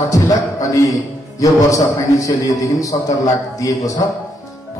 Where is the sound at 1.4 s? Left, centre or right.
Left.